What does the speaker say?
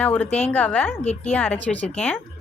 நான் ஒரு தேங்காவை கெட்டியாக அரைச்சி வச்சுருக்கேன்.